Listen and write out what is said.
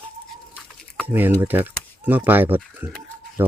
แม่นบ่จัก มาปลายผัดดอ